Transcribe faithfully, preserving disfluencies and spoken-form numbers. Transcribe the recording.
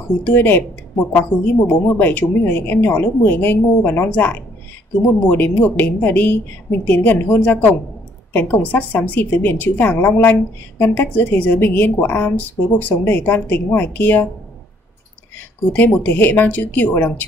Khứ tươi đẹp, một quá khứ khi một bốn một bảy chúng mình là những em nhỏ lớp mười ngây ngô và non dại. Cứ một mùa đếm ngược đến và đi, mình tiến gần hơn ra cổng. Cánh cổng sắt xám xịt với biển chữ vàng long lanh, ngăn cách giữa thế giới bình yên của Arms với cuộc sống đầy toan tính ngoài kia. Cứ thêm một thế hệ mang chữ cựu ở đằng trước.